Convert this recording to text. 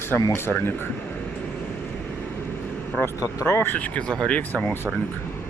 Мусорник. Просто трошечки загорівся мусорник.